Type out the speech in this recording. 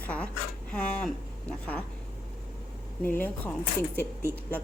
คะ ห้ามนะคะ ในเรื่องของสิ่งเสพติดแล้ว